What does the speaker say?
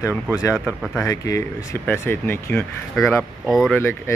हैं उनको ज़्यादातर पता है कि इसके पैसे इतने क्यों हैं। अगर आप ओवरऑल एक।